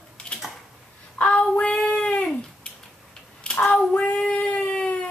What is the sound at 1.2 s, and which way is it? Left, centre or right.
Child singing, left.